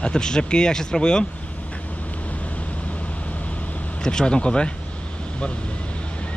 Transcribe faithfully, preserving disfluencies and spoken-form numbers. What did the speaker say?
A te przyczepki jak się sprawują? Te przeładunkowe? Bardzo dobrze.